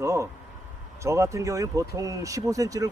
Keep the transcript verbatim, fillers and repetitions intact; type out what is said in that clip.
저 같은 경우에는 보통 십오 센티미터를